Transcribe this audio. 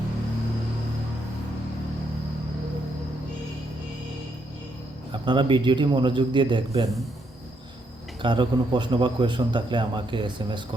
আপনারা ভিডিওটি মনোযোগ দিয়ে দেখবেন। কারো কোনো প্রশ্ন বা কোয়েশন থাকলে আমাকে SMS।